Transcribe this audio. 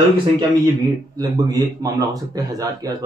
हजारों की संख्या में ये भीड़ लगभग ये मामला हो सकता है, 1000 के आसपास।